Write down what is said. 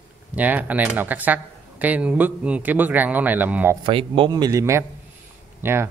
Nha. Anh em nào cắt sắt, cái bước răng của này là 1,4 mm nha.